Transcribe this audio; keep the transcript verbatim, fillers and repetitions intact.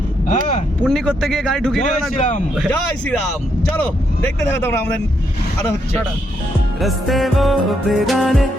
হ্যাঁ। পুণ্যি করতে গিয়ে গাড়ি ঢুকিয়ে দিও না। শ্রীরাম। জয় শ্রীরাম। চলো দেখতে থাকো তোমরা, আমাদের আরো হচ্ছে। টাটা। रस्ते वो बेगाने।